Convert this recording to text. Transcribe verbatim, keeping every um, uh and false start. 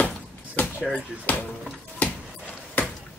Some charges on.